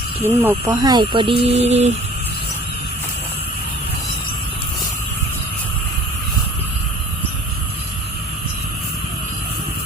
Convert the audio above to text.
กิ๋นหมกปอไห้ปอดี